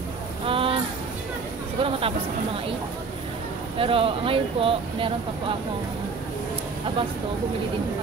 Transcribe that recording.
Siguro matapos ako mga 8. Pero ngayon po, meron pa po akong abasto. Bumili din po.